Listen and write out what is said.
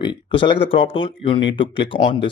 To select the crop tool, you need to click on this.